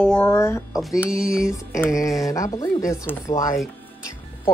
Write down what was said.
Four of these, and I believe this was like